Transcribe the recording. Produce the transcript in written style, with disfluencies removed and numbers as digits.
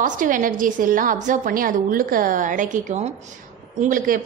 Positive energies எல்லாம் observe பண்ணி அது உள்ளுக்க அடக்கிக்கும். உங்களுக்கு.